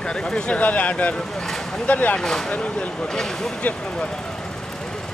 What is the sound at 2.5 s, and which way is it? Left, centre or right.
Speech, left.